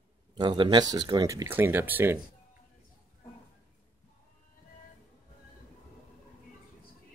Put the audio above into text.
Well, the mess is going to be cleaned up soon.